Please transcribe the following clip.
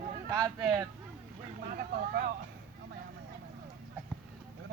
9-7 วิ่งมาก็ตกแล้ว เอาใหม่เอาใหม่เอาใหม่